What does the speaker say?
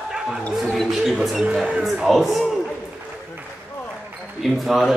So ging das Spiel kurz ein 3-1 aus. Eben gerade.